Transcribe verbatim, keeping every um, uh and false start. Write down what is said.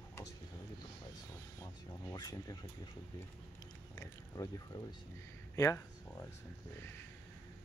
Of course, he's ready to fight. So once you're on World Championship, you should be like ready for everything. Yeah. So I think uh,